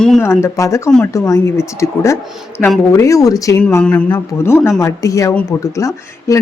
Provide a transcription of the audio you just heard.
3 அந்த பதக்கம் மட்டும் வாங்கி வச்சுட்டு கூட நம்ம ஒரே ஒரு செயின் வாங்கினோம்னா போதும். நம்ம அட்டிகையாகவும் போட்டுக்கலாம், இல்லை.